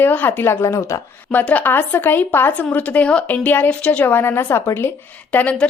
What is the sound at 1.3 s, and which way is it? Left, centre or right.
A woman's voice, left.